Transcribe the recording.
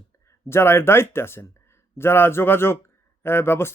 যারা এর দায়িত্বে আছেন, যারা যোগাযোগ ব্যবস্থা।